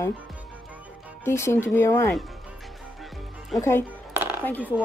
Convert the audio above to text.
These seem to be alright. Okay, thank you for watching.